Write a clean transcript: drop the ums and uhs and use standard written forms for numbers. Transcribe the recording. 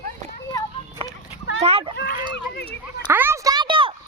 Start. అలా start.